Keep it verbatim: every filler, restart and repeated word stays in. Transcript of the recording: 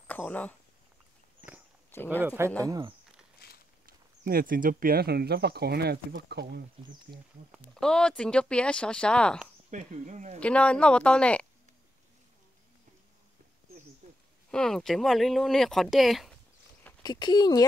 Khổ nó. Chỉ nhớ cho nó. Nè chính cho边上这把口呢，这把口呢，chính cho边。 Ô, chính cho边少少。 Cái nó nó vào tao này. Ừ, chỉ mà lên luôn nè khó đê. Cái khi nhẹ.